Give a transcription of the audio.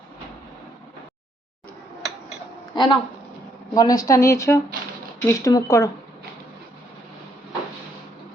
এ নাও, গণেশটা নিয়েছো, মিষ্টি মুখ করো।